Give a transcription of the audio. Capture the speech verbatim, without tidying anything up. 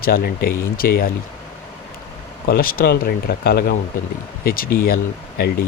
చాలంటే ఏం చేయాలి? కొలెస్ట్రాల్ రెండు రకాలుగా ఉంటుంది, హెచ్డిఎల్, ఎల్డిఎల్.